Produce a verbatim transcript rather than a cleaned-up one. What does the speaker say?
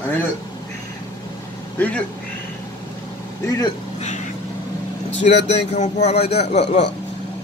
And you just, you just, you just see that thing come apart like that? Look, look.